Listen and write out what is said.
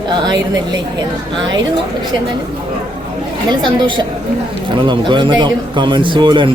ആയിരുന്നല്ലേ എന്ന്. ആയിരുന്നു, പക്ഷെ എന്നാലും സന്തോഷം. കാരണം നമുക്ക് വരുന്ന കമന്റ്സ് പോലും.